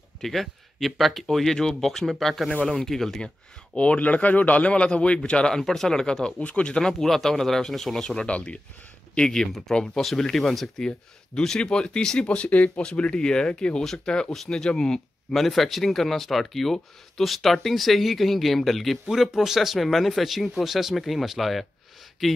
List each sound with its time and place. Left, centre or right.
0.2 s speech: centre
3.7 s a man's voice: left
5.6 s speech: centre
6.4 s a man's voice: left
6.8 s speech: centre
12.4 s speech: left
15.3 s speech: centre